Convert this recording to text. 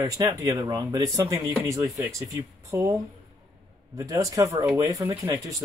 Or snapped together wrong, but it's something that you can easily fix. If you pull the dust cover away from the connector so